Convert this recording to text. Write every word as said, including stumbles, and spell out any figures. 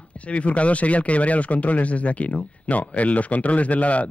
Ese bifurcador sería el que llevaría los controles desde aquí, ¿no? No, los controles de la,